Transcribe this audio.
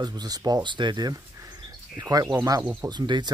Was a sports stadium. It's quite well marked. We'll put some details.